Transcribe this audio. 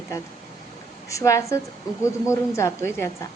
येतात. श्वासच गुदमरून जातोय त्याचा.